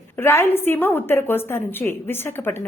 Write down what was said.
రాయలసీమ, ఉత్తర కోస్తా నుంచి విశాఖపట్నం.